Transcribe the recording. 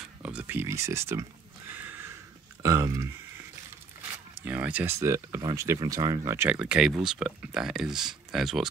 of the PV system. You know, I tested it a bunch of different times and I checked the cables, but that is what's